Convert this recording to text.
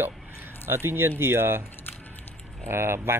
Tuy nhiên thì vàng.